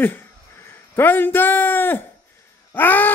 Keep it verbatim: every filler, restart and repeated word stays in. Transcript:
Twende! Ah!